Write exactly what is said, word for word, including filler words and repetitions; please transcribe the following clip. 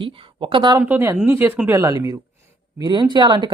ఒక్క దారంతోనే అన్నీ చేసుకుంటూ వెళ్ళాలి. మీరు మీరు ఏం చేయాలంటే.